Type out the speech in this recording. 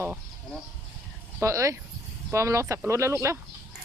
ปอเอ้ย ปอมาลองสับปะรดแล้วลูกแล้ว